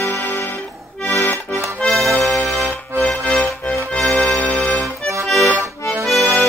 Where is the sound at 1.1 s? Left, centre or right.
Left.